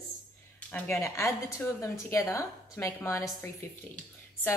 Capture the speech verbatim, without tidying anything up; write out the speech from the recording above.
I'm going to add the two of them together to make minus three fifty. So